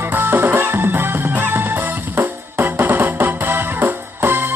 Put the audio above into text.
(no speech)